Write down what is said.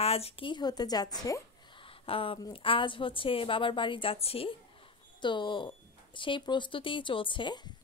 আজ কি হতে যাচ্ছে। আজ হচ্ছে বাবার বাড়ি যাচ্ছি, তো সেই প্রস্তুতিই চলছে।